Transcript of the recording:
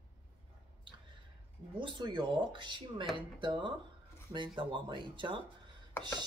Busuioc și mentă. Menta o am aici.